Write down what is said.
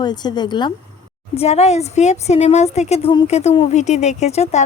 হয়েছে দেখলাম। যারা SVF cinemas থেকে ধূমকেতু মুভিটি দেখেছো তারা।